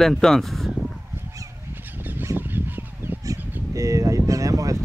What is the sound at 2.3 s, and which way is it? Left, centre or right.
Fowl, right.